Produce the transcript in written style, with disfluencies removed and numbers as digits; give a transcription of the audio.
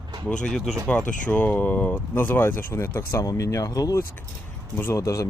Бо вже є дуже багато, що називається, що вони так само Міні-Агролуцьк, можливо, навіть.